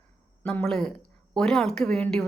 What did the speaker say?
നമ്മൾ ഒരാൾക്ക് വേണ്ടി.